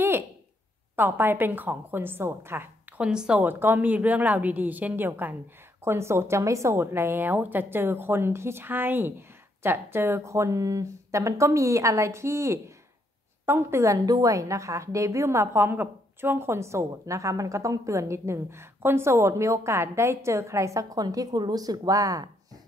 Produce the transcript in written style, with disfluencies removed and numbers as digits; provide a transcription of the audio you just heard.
ต่อไปเป็นของคนโสดค่ะ คนโสดก็มีเรื่องราวดีๆ เช่นเดียวกัน คนโสดจะไม่โสดแล้ว จะเจอคนที่ใช่ จะเจอคน แต่มันก็มีอะไรที่ ต้องเตือนด้วยนะคะ Devil มาพร้อมกับช่วงคนโสดนะคะ มันก็ต้องเตือนนิดนึง คนโสดมีโอกาสได้เจอใครสักคนที่คุณรู้สึกว่า